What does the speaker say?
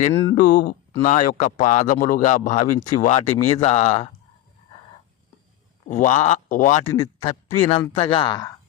రెండు నా యొక్క పాదములుగా భావించి వాటి మీద వాటిని తప్పినంతగా.